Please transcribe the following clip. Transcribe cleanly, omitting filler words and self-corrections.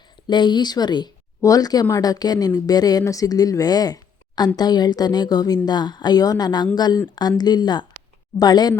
ಲೇ ಈಶ್ವರಿ, ಹೋಲಿಕೆ ಮಾಡೋಕ್ಕೆ ನಿನಗೆ ಬೇರೆ ಏನೂ ಸಿಗಲಿಲ್ವೇ ಅಂತ ಹೇಳ್ತಾನೆ ಗೋವಿಂದ. ಅಯ್ಯೋ, ನಾನು ಹಂಗಲ್ ಅನ್ಲಿಲ್ಲ, ಬಳೆ.